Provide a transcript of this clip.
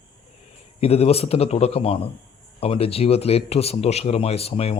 ഇത് ദിവസത്തിന്റെ തുടക്കമാണ്. അവന്റെ ജീവിതത്തിലെ ഏറ്റവും സന്തോഷകരമായ സമയമാണ്.